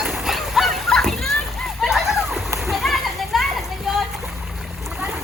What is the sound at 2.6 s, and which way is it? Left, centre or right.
Children playing, centre.